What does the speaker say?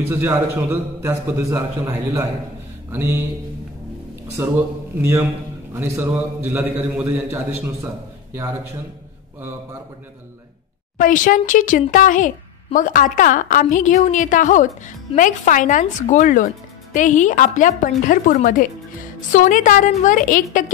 जे आरक्षण होतं त्याच पद्धतीचं आरक्षण राहिलेलं आहे आणि सर्व नियम आणि सर्व जिल्हाधिकारी महोदय यांच्या आदेशानुसार हे आरक्षण पार पडण्यात आलेलं आहे. पैशांची चिंता आहे? मग आता आम्ही घेऊन येत आहोत मेघ finance gold loan, तेही आपल्या पंढरपूरमध्ये. सोने तारणवर 1%